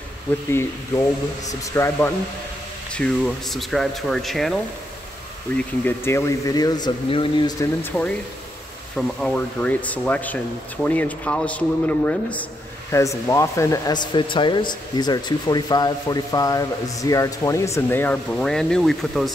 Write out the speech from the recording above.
With the gold subscribe button to subscribe to our channel, where you can get daily videos of new and used inventory from our great selection. 20-inch polished aluminum rims, has Laufenn S-Fit tires. These are 245, 45 ZR20s, and they are brand new. We put those